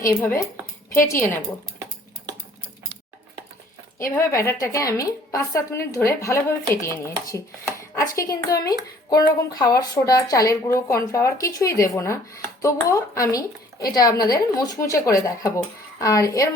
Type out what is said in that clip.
এইভাবে ফেটিয়ে নেব। এভাবে ব্যাটারটাকে আমি 5-7 মিনিট ধরে ভালোভাবে ফেটিয়ে নিয়েছি। আজকে কিন্তু আমি কোনো রকম খাওয়ার সোডা, চালের গুঁড়ো, কর্নফ্লাওয়ার কিছুই দেব না, তবুও আমি এটা আপনাদের মুচমুচে করে দেখাবো। আর এর